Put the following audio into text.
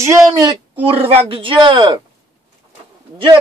Ziemię, kurwa, gdzie? Gdzie?